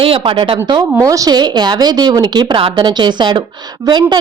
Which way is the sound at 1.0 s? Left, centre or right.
Right.